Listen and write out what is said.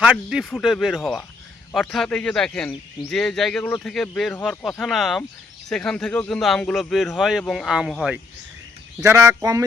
হাড্ডি ফুটে বের হওয়া, অর্থাৎ এই যে দেখেন যে জায়গাগুলো থেকে বের হওয়ার কথা না আম, সেখান থেকেও কিন্তু আমগুলো বের হয় এবং আম হয়। যারা কম।